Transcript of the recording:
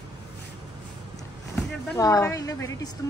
ಇದ್ರಲ್ಲಿ ಬಂದು ನೋಡಿದಾಗ ಇಲ್ಲೇ ವೆರೈಟೀಸ್.